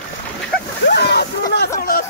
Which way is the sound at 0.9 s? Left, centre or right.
Left.